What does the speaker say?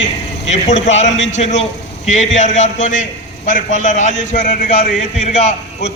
ఎప్పుడు ప్రారంభించిండ్రు కేటీఆర్ గారితోని? మరి పల్లా రాజేశ్వర రెడ్డి గారు ఏ తీరుగా